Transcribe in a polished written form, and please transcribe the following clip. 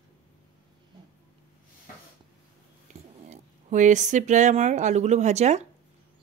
হয়ে এসছে প্রায় আমার আলুগুলো ভাজা।